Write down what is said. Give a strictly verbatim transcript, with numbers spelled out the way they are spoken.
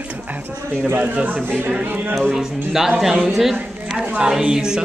Thinking about Justin Bieber, how he's not talented, how he sucks.